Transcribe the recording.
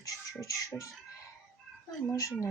Чуть-чуть щось. А може не.